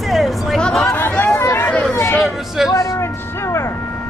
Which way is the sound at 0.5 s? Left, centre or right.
Centre.